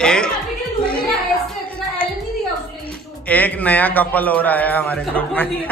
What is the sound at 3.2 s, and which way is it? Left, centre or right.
A man's voice, centre.